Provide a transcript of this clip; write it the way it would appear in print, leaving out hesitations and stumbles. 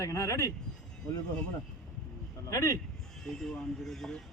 হ্যাঁ, রেডি। বললে তো হবে না। Ready. 32100।